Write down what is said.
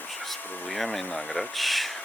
Spróbujemy nagrać.